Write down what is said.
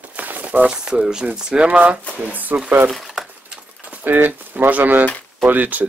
W paczce już nic nie ma, więc super. I możemy policzyć.